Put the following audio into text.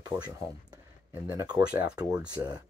Portion home. And then, of course, afterwards,